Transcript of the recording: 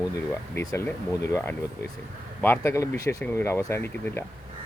3 രൂപ, ഡീസലിന് 3 രൂപ 50 പൈസയും. വാർത്തകളും വിശേഷങ്ങളും ഇവിടെ അവസാനിക്കുന്നില്ല.